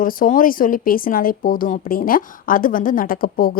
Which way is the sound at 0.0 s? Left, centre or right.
Left.